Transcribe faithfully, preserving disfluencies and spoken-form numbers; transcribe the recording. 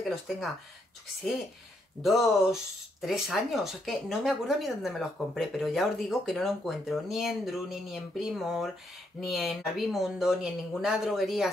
Que los tenga, yo qué sé, dos, tres años. Es que no me acuerdo ni dónde me los compré, pero ya os digo que no lo encuentro ni en Druni, ni en Primor, ni en Albimundo, ni en ninguna droguería.